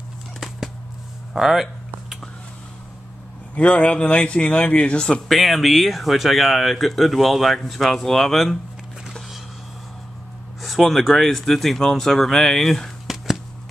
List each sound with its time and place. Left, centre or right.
1.3 s speech: centre
3.5 s a man's voice: left
5.3 s speech: centre
10.6 s speech: centre
13.0 s a sound: centre